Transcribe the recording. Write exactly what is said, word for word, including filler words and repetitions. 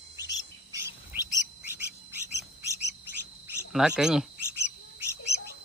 来给你。